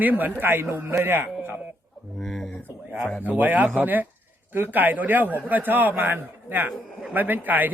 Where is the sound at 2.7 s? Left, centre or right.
Right.